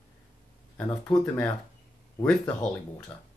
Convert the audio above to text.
And I've put them out with the holy water.